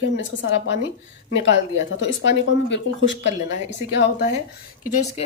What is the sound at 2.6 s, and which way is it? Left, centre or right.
A woman's voice, left.